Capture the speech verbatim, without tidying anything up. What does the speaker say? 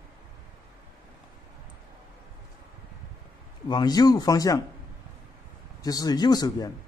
往右方向就是右手边。